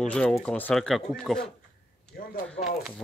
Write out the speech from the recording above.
Уже около 40 кубков.